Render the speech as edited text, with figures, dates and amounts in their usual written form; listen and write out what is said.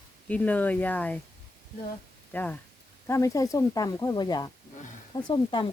กินเลยยาย เหรอ จ้าถ้าไม่ใช่ส้มตำค่อยบ่อยาก ถ้าส้มตำ